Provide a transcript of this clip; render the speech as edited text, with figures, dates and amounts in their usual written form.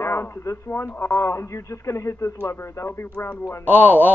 Down to this one, and you're just gonna hit this lever. That'll be round one. Oh.